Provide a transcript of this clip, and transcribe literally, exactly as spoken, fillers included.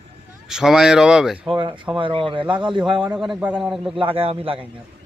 সময়ের অভাবে। সময়- সময়ের অভাবে লাগালি হয়, অনেক অনেক বাগানে অনেক লোক লাগায়, আমি লাগাই না।